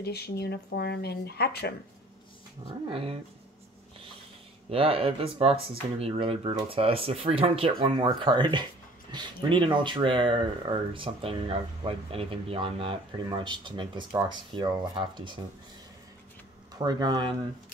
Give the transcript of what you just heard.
Edition uniform and Hattrem. Alright. Yeah, this box is going to be really brutal to us if we don't get one more card. We need an ultra rare or something of like anything beyond that, pretty much, to make this box feel half decent. Porygon.